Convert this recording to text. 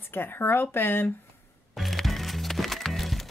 Let's get her open.